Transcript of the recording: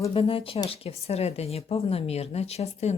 Глибина чашки всередині повномірна, частина.